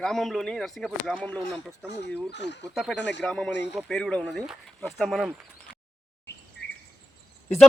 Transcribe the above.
గ్రామంలోని నర్సింగపూర్ గ్రామంలో ఉన్నాం ప్రస్తుతం. ఈ ఊరుకు కొత్తపేట అనే గ్రామం అనే ఇంకో పేరు కూడా ఉన్నది. ప్రస్తుతం మనం.